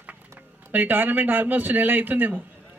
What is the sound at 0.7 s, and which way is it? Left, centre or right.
A man's voice, right.